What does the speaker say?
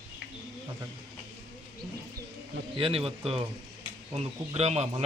ಮಾತಾಡಿ. ಏನಿವತ್ತು ಒಂದು ಕುಗ್ರಾಮ.